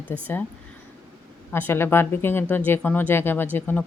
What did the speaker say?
আসলে বারবিকিউ কিন্তু যে কোনো জায়গায় বা যে কোনো